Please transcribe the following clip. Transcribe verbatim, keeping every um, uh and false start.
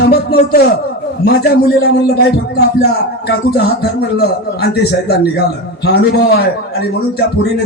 थांबत नव्हतं. माझ्या मुलीला म्हणलं, बाई, फक्त आपल्या काकूचा हात धर म्हणलं आणि ते सैतान निघालं. हा अनुभव आहे आणि म्हणून त्या पोरीने.